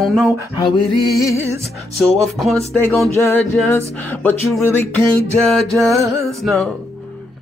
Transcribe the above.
Know how it is, so of course they gon' judge us, but you really can't judge us, no.